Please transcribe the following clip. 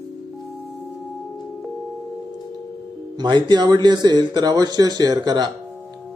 माहिती आवडली असेल तर अवश्य शेअर करा.